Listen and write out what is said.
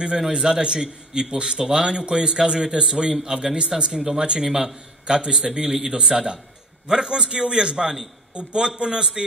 Dobivenoj zadaći i poštovanju koje iskazujete svojim afganistanskim domaćinima kakvi ste bili i do sada. Vrhunski uvježbani, u potpunosti.